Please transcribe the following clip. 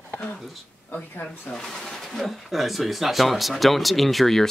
Oh, he cut himself. Sweet, it's not sharp. Don't injure your.